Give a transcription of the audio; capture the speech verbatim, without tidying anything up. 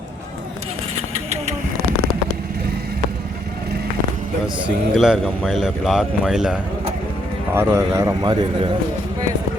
சிங்கிளாக இருக்க மயிலை, பிளாக் மயிலை, பார்வை வேறு மாதிரி இருக்குது.